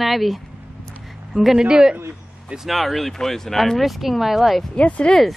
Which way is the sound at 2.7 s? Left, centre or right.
Centre.